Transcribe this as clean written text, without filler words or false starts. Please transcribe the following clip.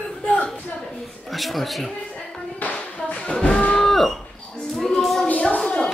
Waar is vrouwtje dan?